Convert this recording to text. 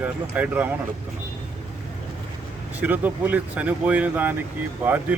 High drama నడుపుతున్నారు. చిరుతపులి చనిపోయిన దానికి బాధ్యులు.